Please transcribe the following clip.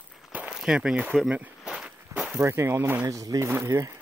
Camping equipment breaking on them and they're just leaving it here.